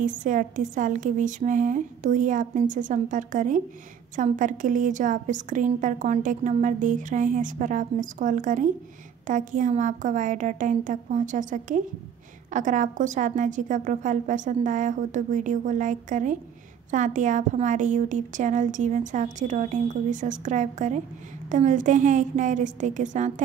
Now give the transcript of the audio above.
30 से 38 साल के बीच में है तो ही आप इनसे संपर्क करें। संपर्क के लिए जो आप स्क्रीन पर कॉन्टैक्ट नंबर देख रहे हैं इस पर आप मिस कॉल करें ताकि हम आपका बायोडाटा इन तक पहुंचा सकें। अगर आपको साधना जी का प्रोफाइल पसंद आया हो तो वीडियो को लाइक करें। साथ ही आप हमारे YouTube channel jeevansakshi.in को भी सब्सक्राइब करें। तो मिलते हैं एक नए रिश्ते के साथ।